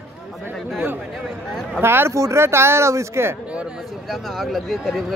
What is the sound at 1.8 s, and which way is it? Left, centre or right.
Speech, right.